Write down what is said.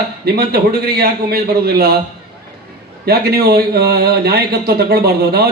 ನಿಮ್ಮಂಥ ಹುಡುಗರಿಗೆ ಯಾಕೆ ಉಮೇದು ಬರೋದಿಲ್ಲ? ಯಾಕೆ ನೀವು ನಾಯಕತ್ವ ತಗೊಳ್ಬಾರ್ದು? ನಾವು.